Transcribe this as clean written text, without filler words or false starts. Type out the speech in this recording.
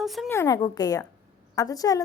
ദിവസം ഞാനാ കുക്ക് ചെയ്യുക. അത് ചില.